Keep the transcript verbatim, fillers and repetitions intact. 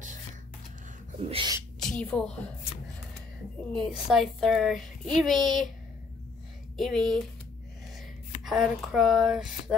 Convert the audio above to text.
Mischievous, Scyther, Eevee, Eevee, Handcrush.